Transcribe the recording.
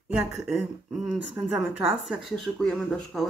Jak spędzamy czas, jak się szykujemy do szkoły.